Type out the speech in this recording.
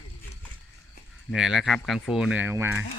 เหนื่อยแล้วครับกังฟูเหนื่อยออกมา